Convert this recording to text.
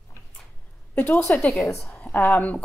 The Dorset Diggers,